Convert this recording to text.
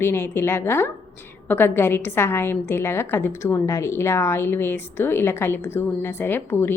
అయితే ఇలాగా ఒక గరిటె సహాయంతో ఇలాగా కదుపుతూ ఉండాలి. ఇలా ఆయిల్ వేస్తూ ఇలా కలుపుతూ ఉన్నా సరే పూరి.